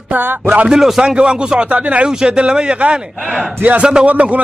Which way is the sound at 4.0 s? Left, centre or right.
Right.